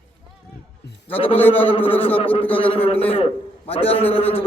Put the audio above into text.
జతపల్లి విభాగం ప్రదర్శన పూర్తి కాగానే వెంటనే మధ్యాహ్నం నిర్వహించ.